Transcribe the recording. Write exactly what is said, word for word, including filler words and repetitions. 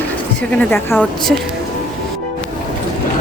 সেখানে দেখা হচ্ছে।